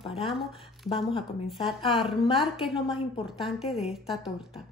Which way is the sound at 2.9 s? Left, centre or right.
Centre.